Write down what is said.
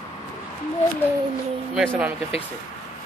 Come here so Mama can fix it.